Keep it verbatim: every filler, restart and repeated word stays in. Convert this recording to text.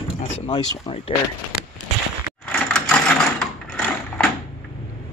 That's a nice one right there.